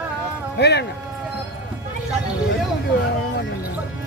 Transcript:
போயிடாங்க.